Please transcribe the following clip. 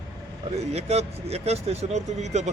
अरे, एकाच एकाच स्टेशनवर तुम्ही इथं.